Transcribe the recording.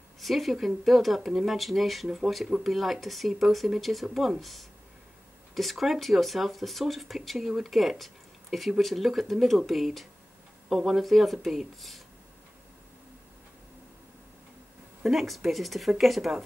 See if you can build up an imagination of what it would be like to see both images at once. Describe to yourself the sort of picture you would get if you were to look at the middle bead or one of the other beads. The next bit is to forget about